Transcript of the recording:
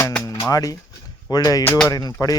ಮಾಡಿ ಒಳ್ಳೆಯ ಇಳುವರಿಯನ್ನು ಪಡೆಯಿರಿ.